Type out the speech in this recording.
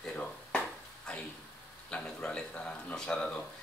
Pero ahí la naturaleza nos ha dado.